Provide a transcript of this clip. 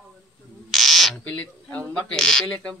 Ah, pilit ang baki, pilit ang.